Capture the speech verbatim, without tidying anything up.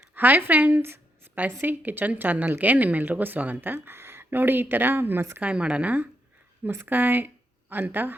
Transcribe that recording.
Hi friends, spicy kitchen ಚಾನಲ್ಗೆ ನಿಮ್ಮೆಲ್ರಿಗೂ ಸ್ವಾಗತ. ನೋಡಿ, ಈ ಥರ ಮಸ್ಕಾಯಿ ಮಾಡೋಣ. ಮಸ್ಕಾಯಿ ಅಂತ.